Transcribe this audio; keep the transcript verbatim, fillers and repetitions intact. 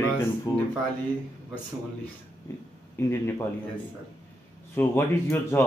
American food. Nepali, bus only. Indian Nepali only. Yes, sir. So what is your job?